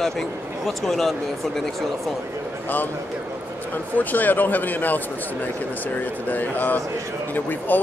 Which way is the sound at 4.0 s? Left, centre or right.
Left.